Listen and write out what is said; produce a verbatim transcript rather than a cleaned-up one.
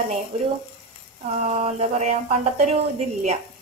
ഒരു എന്താ പറയാ, പണ്ടത്തെ ഒരു ഇതില്ല.